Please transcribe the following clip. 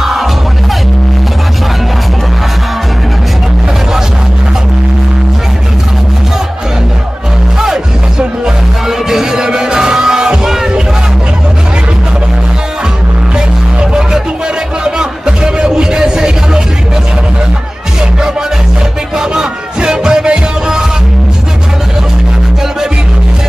Porque tú me reclamas de que me busques ella los fines de semana. Siempre amanece en mi cama, siempre me llama. Que el baby.